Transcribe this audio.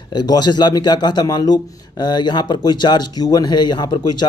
Gauss's law में क्या कहा था, मान लो यहाँ पर कोई चार्ज Q1 है, यहाँ पर कोई चार्ज।